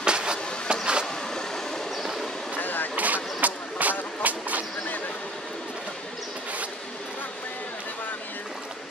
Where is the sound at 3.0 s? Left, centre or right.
Right.